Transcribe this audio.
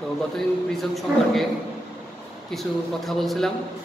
তো গতদিন প্রিজম সম্পর্কে কিছু কথা বলছিলাম।